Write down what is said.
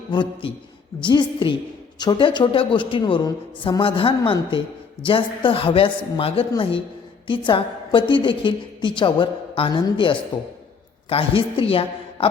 वृत्ती. जी स्त्री छोट्या छोट्या गोष्टींवरून समाधान मानते, जास्त हव्यास मागत नाही, तिचा पती देखील तिच्यावर आनंदी असतो. काही स्त्रिया.